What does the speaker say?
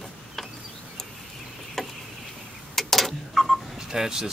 Detach this